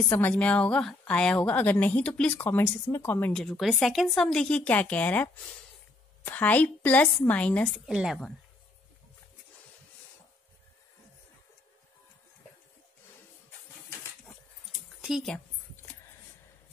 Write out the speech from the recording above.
समझ में आया होगा, अगर नहीं तो please comment section में कमेंट जरूर करें। सेकंड सम देखिए क्या कह रहा है, 5 + -11, ठीक है।